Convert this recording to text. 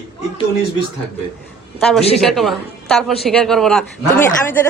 একটু 19-20 থাকবে। তারপর স্বীকার করবো, তারপর স্বীকার করবো না। তুমি আমি যেটা।